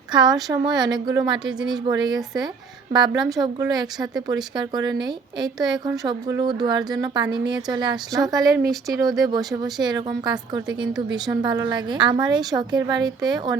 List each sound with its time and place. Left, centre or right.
0.1 s a woman's voice: centre
1.5 s speech: centre
1.9 s a woman's voice: centre
9.4 s speech: centre
9.8 s a woman's voice: centre